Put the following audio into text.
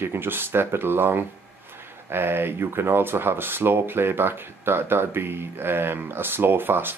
You can just step it along. You can also have a slow playback. That'd be a slow fast.